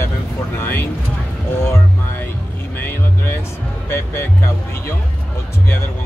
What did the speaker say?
749, or my email address, Pepe Caudillo, all together one.